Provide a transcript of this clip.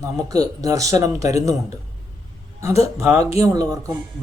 നമുക്ക് ദർശനം തരുന്നുമുണ്ട്. അത് ഭാഗ്യമുള്ളവർക്കും.